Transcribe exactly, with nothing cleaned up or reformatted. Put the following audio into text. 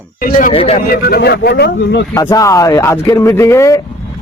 আচ্ছা, আজকের মিটিংয়ে।